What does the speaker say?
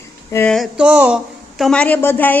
તો તમારે બધાએ.